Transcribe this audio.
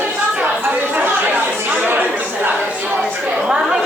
Mamy.